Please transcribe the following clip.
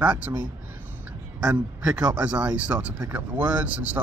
Back to me and pick up as I start to pick up the words and start.